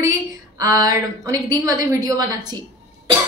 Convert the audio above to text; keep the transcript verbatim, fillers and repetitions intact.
আর অনেক দিন বাদে ভিডিও বানাচ্ছি।